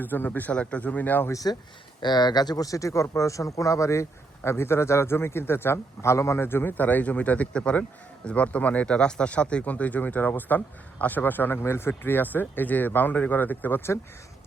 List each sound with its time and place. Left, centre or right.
0.0 s a man's voice: left
2.6 s speech: left
4.4 s a man's voice: left
6.4 s speech: left